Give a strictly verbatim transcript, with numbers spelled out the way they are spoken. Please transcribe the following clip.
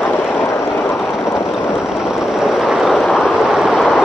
(no speech)